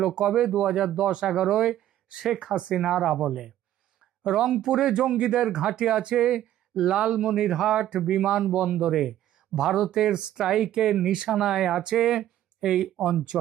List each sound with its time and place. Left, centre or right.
0.0 s speech: centre
9.6 s speech: centre
13.3 s speech: centre